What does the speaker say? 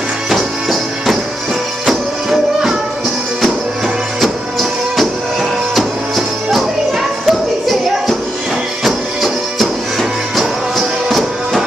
Nobody has cookies here.